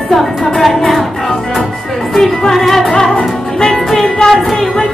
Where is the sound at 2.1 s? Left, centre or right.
Centre.